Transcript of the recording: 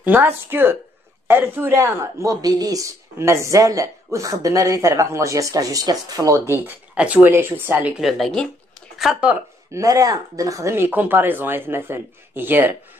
Neɣ est-ce que ar tura Mobilis mazal ur txeddem ara di terbaɛt n la JSK jusqu'à teṭṭef l'audit, ad twali acu tesɛa le club-agi? Xaṭer mi ara d-nexdem une comparaison, aytmaten, gar.